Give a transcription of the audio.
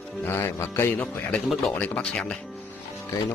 Đấy, và cây nó khỏe đây, cái mức độ này các bác xem này. Cây nó.